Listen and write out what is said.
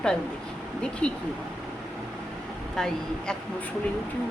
দেখি দেখি কী হয়। তাই এখনও শোলে উঠে।